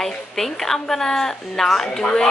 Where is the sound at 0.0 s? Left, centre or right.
Centre.